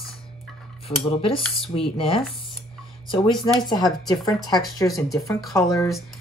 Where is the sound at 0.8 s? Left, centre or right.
Centre.